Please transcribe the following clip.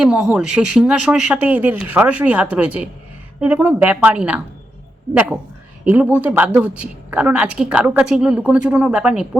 মহল, সেই সিংহাসনের সাথে এদের সরাসরি হাত রয়েছে, এটা কোনো ব্যাপারই না। দেখো, এগুলো বলতে বাধ্য হচ্ছি, কারণ আজকে কারোর কাছে এগুলো লুকোনো চুরোনোর ব্যাপার নেই।